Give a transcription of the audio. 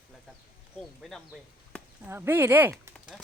แล้วก็โค้งไปนำเว้ย เออมีเด้ ฮะ